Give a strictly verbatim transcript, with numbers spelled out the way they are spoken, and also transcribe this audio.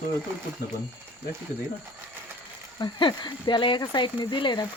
तोड तोड कुठनं पण प्लॅस्टिकच आहे ना. त्याला एका साईडने दिले ना.